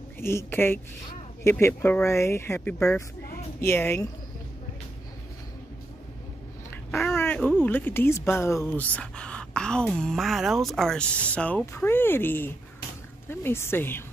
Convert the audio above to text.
Eat cake, hip hip hooray, happy birthday, yay. All right, ooh, look at these bows. Oh my, those are so pretty. Let me see.